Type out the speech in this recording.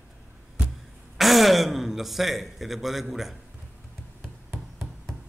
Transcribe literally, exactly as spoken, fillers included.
No sé, ¿qué te puede curar?